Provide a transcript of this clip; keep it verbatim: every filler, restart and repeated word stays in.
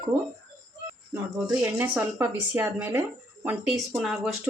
ನೋಡ್ಬೋದು, ಎಣ್ಣೆ ಸ್ವಲ್ಪ ಬಿಸಿ ಆದಮೇಲೆ ಒಂದು ಟೀ ಸ್ಪೂನ್ ಆಗುವಷ್ಟು.